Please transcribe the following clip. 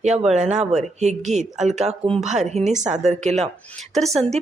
या वळणावर हे गीत अलका कुंभार हिने सादर केलं. तर संदीप.